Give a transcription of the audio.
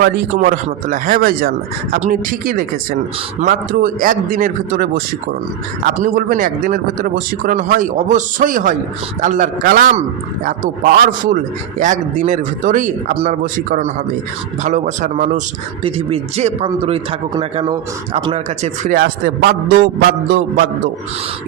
আলাইকুম রহমতুল্লাহ। হ্যাঁ ভাইজান, আপনি ঠিকই দেখেছেন, মাত্র একদিনের ভিতরে বশীকরণ। আপনি বলবেন একদিনের ভিতরে বশীকরণ হয়? অবশ্যই হয়। আল্লাহর কালাম এত পাওয়ারফুল, একদিনের ভিতরেই আপনার বশীকরণ হবে। ভালোবাসার মানুষ পৃথিবীর যে প্রান্তরেই থাকুক না কেন আপনার কাছে ফিরে আসতে বাধ্য, বাধ্য, বাধ্য।